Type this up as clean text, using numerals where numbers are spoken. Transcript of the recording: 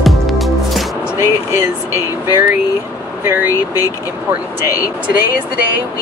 Today is a very, very big, important day. Today is the day we